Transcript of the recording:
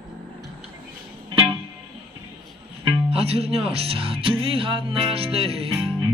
Отвернешься ты однажды.